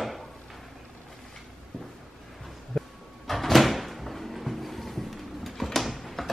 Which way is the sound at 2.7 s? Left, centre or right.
Centre.